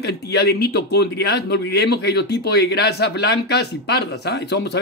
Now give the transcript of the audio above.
Cantidad de mitocondrias. No olvidemos que hay dos tipos de grasas, blancas y pardas, ¿ah? Eso vamos a